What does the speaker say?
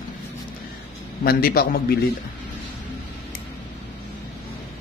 Monday pa ako magbili.